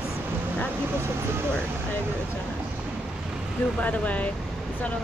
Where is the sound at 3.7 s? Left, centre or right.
Left.